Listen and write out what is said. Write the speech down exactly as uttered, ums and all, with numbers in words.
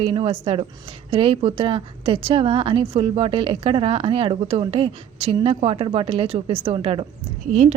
శ్రీను వస్తాడు. రేయ్ పుత్ర తెచ్చావా అని ఫుల్ బాటిల్ ఎక్కడరా అని అడుగుతూ ఉంటే చిన్న క్వార్టర్ బాటిలే చూపిస్తూ ఉంటాడు. ఏంటి?